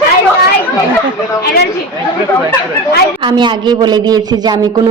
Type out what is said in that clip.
আমি আগেই বলে দিয়েছি যে আমি কোনো